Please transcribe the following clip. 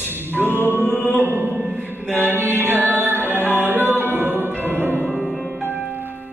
しよう、何があろうと。